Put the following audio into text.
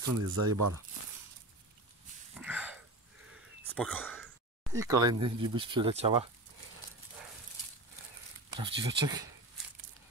Strony jest zajebana. Spoko. I kolejny bibuś przyleciała. Prawdziweczek.